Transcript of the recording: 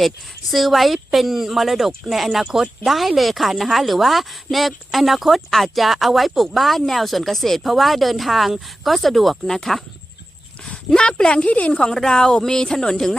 ซื้อไว้เป็นมรดกในอนาคตได้เลยค่ะนะคะ หรือว่าในอนาคตอาจจะเอาไว้ปลูกบ้านแนวสวนเกษตร เพราะว่าเดินทางก็สะดวกนะคะ หน้าแปลงที่ดินของเรามีถนนถึง